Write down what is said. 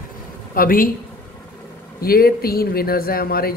अभी ये 3 विनर्स हैं हमारे।